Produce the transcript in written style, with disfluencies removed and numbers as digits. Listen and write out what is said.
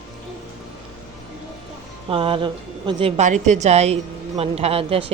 আর ওই যে বাড়িতে যাই, মানে দেশে।